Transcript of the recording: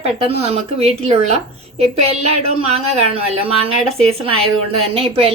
പെട്ടെന്ന് നമുക്ക് വീട്ടിലുള്ള ഇപ്പോൾ എല്ലായിടവും മാങ്ങ കാണുമല്ലോ. മാങ്ങയുടെ സീസൺ ആയതുകൊണ്ട് തന്നെ ഇപ്പോൾ.